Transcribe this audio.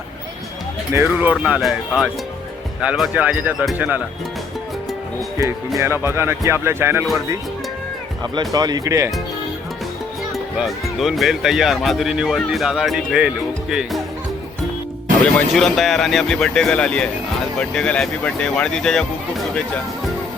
नेरूरवरून आलाय खास लालबागच्या राजाच्या दर्शनाला. ओके, तुम्ही याला बघा नक्की आपल्या चॅनलवरती. आपला स्टॉल इकडे आहे. बघ, दोन भेल तयार. माधुरीनी वरती, दादासाठी भेल. ओके, आपले मंचुरियन तयार आणि आपली बड्डे गर्ल आली आहे आज. Birthday girl, happy birthday. वाढदिवसाच्या खूप खूप शुभेच्छा.